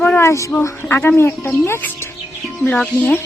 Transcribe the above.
আবারও আসবো আগামী একটা নেক্সট ব্লগ নিয়ে।